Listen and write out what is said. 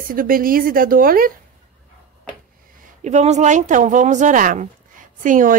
Esse do Belize e da Doller. E vamos lá então, vamos orar. Senhor